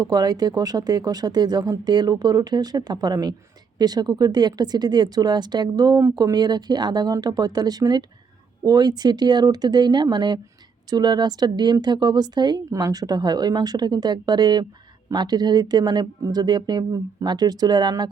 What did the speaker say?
কড়াইতে কষাতে কষাতে যখন তেল উপর উঠে আসে, তারপর আমি প্রেশার কুকার দিয়ে একটা সিটি দিয়ে চুলা আঁচটা একদম কমিয়ে রাখি আধা ঘন্টা 45 মিনিট। ওই সিটি আর উঠতে দেই না, মানে চুলার আঁচটা ডিম থাকা অবস্থায় মাংসটা হয়। ওই মাংসটা কিন্তু একবারে মাটির হাঁড়িতে, মানে যদি আপনি মাটির চুলায় রান্না।